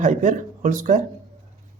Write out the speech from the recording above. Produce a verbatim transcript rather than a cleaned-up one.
ফাইভের whole square.